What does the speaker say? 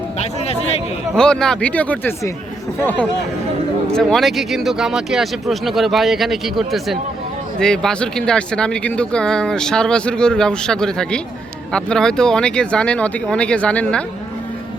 ও না, ভিডিও করতেছি। আচ্ছা, অনেকে কিন্তু আমাকে আসে প্রশ্ন করে, ভাই এখানে কি করতেছেন, যে বাছুর কিনতে আসছেন। আমি কিন্তু ষাঁড় বাছুর গরুর ব্যবসা করে থাকি। আপনারা হয়তো অনেকে জানেন, অনেকে জানেন না।